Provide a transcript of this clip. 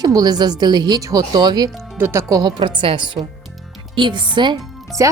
Були заздалегідь готові до такого процесу. І все, ця